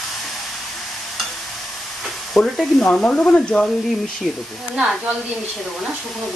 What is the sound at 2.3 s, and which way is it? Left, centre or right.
Stir, centre.